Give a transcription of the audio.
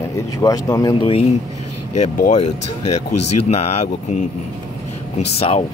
Eles gostam do amendoim boiled, cozido na água com sal.